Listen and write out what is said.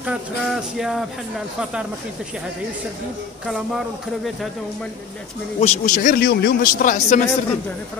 راسية بحال الفطار ما كاين حتى شي حاجة، هي السردين كالامار والكروفيت هذا هما الاثمنه. واش غير اليوم باش طلع الثمن السردين؟